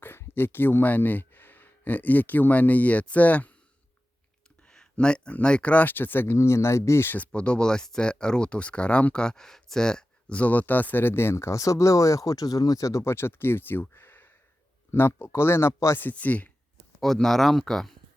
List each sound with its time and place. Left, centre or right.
0.3 s speech: left
4.7 s speech: centre
5.8 s speech: left
6.3 s speech: left
7.2 s speech: left
10.3 s speech: left
16.1 s speech: left
17.2 s speech: centre